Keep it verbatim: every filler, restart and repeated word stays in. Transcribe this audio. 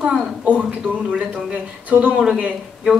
어 이렇게 너무 놀랬던 게 저도 모르게 여기.